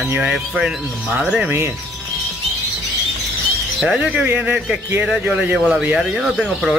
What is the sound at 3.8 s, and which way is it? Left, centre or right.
Speech, centre.